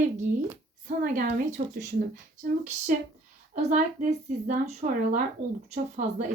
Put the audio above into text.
Sevgiyi sana gelmeyi çok düşündüm. Şimdi bu kişi özellikle sizden şu aralar oldukça fazla.